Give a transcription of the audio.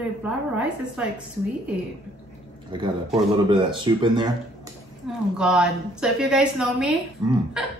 The flower rice is like sweet. I got to pour a little bit of that soup in there. Oh God. So if you guys know me,